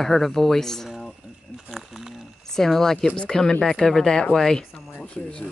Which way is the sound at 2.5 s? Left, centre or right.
Centre.